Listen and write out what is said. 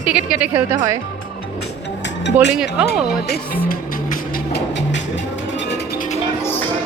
Ticket কেটে খেলতে হয় bowling. O this.